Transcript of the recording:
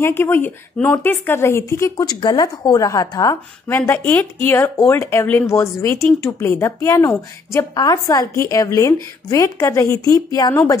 हैं कि वो नोटिस कर रही थी कि कुछ गलत हो रहा था। When the 8-year-old Evelyn was waiting to play the piano, जब 8 साल की एवलिन वेट कर रही थी पियानो।